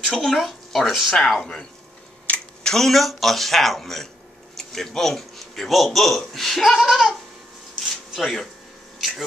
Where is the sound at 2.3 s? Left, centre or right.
Left.